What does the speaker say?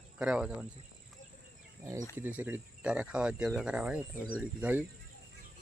કરાવવા જવાનું છે. એ કીધું છે કે તારા ખાવા ત્યાં કરાવવા, તો થોડીક જઈ.